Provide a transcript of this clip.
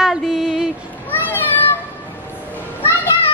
Geldik.